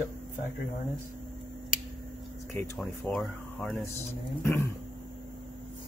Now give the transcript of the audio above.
Yep, factory harness. It's K24 harness.